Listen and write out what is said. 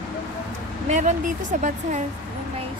Meron dito sa Batsa may